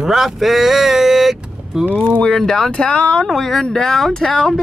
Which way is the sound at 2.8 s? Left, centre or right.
Left.